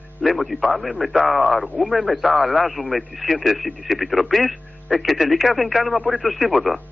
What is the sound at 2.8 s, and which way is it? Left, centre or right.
Speech, right.